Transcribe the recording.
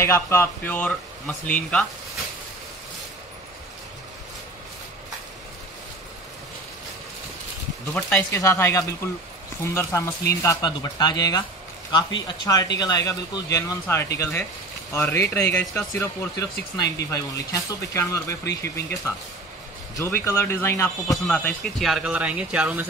आएगा आपका pure muslin का। दुपट्टा इसके साथ आएगा, बिल्कुल सुंदर सा मसलिन का आपका दुपट्टा आ जाएगा। काफ़ी अच्छा आर्टिकल आएगा, बिल्कुल जेन्युइन सा आर्टिकल है। और रेट रहेगा इसका सिर्फ और सिर्फ 695 ओनली, 695 रुपये फ्री शिपिंग के साथ। जो भी कलर डिज़ाइन आपको पसंद आता है, इसके 4 कलर आएंगे, चारों में से।